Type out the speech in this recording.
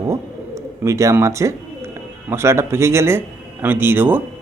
Medium আছে। মশলাটা পেকে গেলে আমি দিয়ে দেবো।